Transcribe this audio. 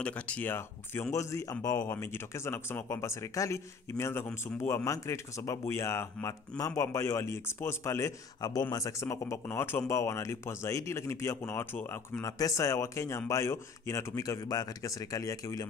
Kati ya viongozi ambao wamejitokeza na kusema kwamba serikali imeanza kumsumbua Margaret kwa sababu ya mambo ambayo aliexpose pale Bomas, akisema kwamba kuna watu ambao wanalipwa zaidi, lakini pia kuna pesa ya Wakenya ambayo inatumika vibaya katika serikali yake William.